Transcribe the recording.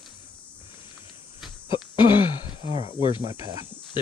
All right, where's my path?